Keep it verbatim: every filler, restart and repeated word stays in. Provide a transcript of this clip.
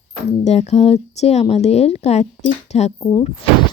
দেখা হচ্ছে আমাদের কার্তিক ঠাকুর।